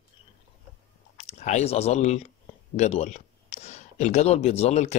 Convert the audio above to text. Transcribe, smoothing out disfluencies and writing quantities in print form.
عايز اظلل جدول، الجدول بيتظلل.